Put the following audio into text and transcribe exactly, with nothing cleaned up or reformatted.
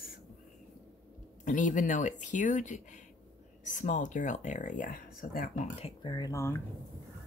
And even though it's huge, small drill area, so that won't take very long.